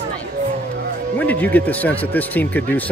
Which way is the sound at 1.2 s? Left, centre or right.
Centre.